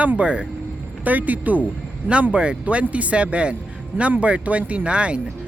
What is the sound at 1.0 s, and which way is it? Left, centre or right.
Speech, right.